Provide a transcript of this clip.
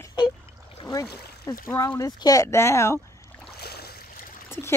Rick has thrown his cat down to